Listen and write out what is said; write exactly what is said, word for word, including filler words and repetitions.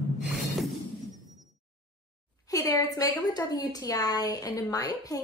Hey there, it's Megan with W T I, and in my opinion,